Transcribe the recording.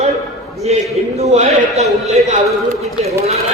मी एक हिंदू आहे याचा उल्लेख आवर्जून तिथे होणार आहे.